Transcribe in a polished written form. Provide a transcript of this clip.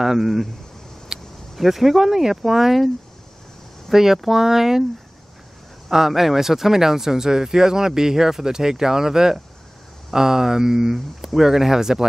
Yes, can we go on the zip line? The zip line? Anyway, so it's coming down soon. So if you guys want to be here for the takedown of it, we are going to have a zip line.